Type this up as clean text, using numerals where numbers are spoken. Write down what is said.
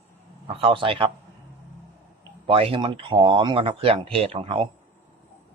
เอาข้าวใส่ครับ ปล่อยหื้อมันหอมก่อนครับ เครื่องเทศของเฮา